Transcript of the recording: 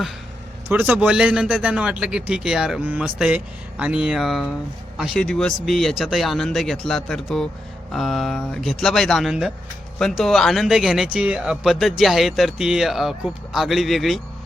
थोडंसं बोलल्यानंतर त्यांना वाटलं की ठीक आहे यार, मस्त आहे आणि असे दिवस बी याच्यातही आनंद घेतला तर तो घेतला पाहिजे आनंद. पण तो आनंद घेण्याची पद्धत जी आहे तर ती खूप आगळी वेगळी.